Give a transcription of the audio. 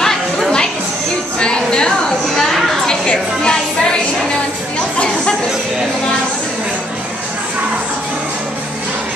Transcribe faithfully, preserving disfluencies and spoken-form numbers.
Ooh, Mike is cute. I know. Wow. Take it. Yeah, you better make sure no one steals him.